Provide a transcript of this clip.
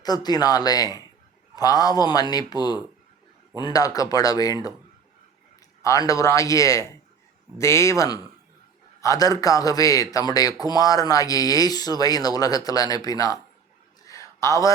இரத்தத்தினாலே பாவ மன்னிப்பு உண்டாக்கப்பட வேண்டும். ஆண்டவராகிய தேவன் அதற்காகவே தம்முடைய குமாரனாகிய இயேசுவை இந்த உலகத்தில் அனுப்பினார். அவர்.